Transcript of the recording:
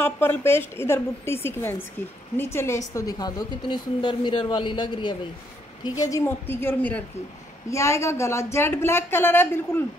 Perl paste, इधर बुट्टी sequence की, नीचे लेस तो दिखा दो कितनी सुंदर मिरर वाली लग रही है भाई। ठीक है जी, मोती की और मिरर की। ये आएगा गला, jet black colour है, बिल्कुल।